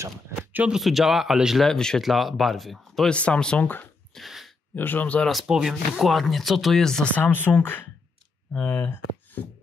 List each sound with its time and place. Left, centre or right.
0.7 s speech: centre
3.1 s speech: centre
3.6 s speech: left
4.1 s a sound: centre
4.7 s speech: left
5.3 s speech: centre
7.2 s speech: left